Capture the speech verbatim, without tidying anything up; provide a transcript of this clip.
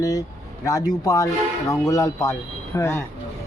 Raju Pal, Rangalal Pal. হ্যাঁ। হ্যাঁ।